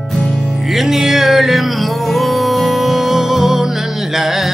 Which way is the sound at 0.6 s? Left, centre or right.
Centre.